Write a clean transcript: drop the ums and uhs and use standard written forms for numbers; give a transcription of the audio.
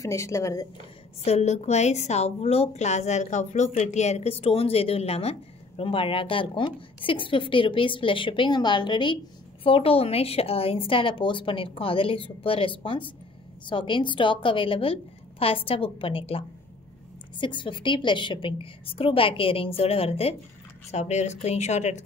ஃபினிஷில் வருது. So look wise அவ்வளோ கிளாஸாக இருக்குது, அவ்வளோ ப்ரிட்டியாக இருக்குது. ஸ்டோன்ஸ் எதுவும் இல்லாமல் ரொம்ப அழகாக இருக்கும். 650 rupees plus shipping. நம்ம ஆல்ரெடி ஃபோட்டோவுமே இன்ஸ்டாவில் போஸ்ட் பண்ணியிருக்கோம். அதிலே super response. So again stock available, ஃபாஸ்ட்டாக புக் பண்ணிக்கலாம். 650 plus shipping. Screw back இயரிங்ஸோடு வருது. ஸோ அப்படியே ஒரு ஸ்க்ரீன்ஷாட் எடுத்து.